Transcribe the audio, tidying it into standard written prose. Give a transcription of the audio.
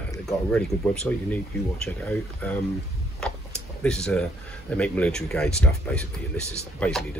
They've got a really good website. You will check it out. This is they make military grade stuff basically, and this is basically the